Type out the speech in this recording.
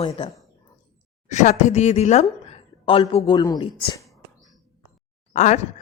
ময়দা, সাথে দিয়ে দিলাম অল্প গোলমরিচ আর।